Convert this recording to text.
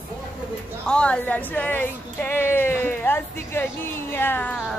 Olha, gente, a ciganinha.